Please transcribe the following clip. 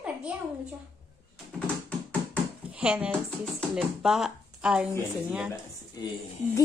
Perdieron mucho. Génesis le va a enseñar.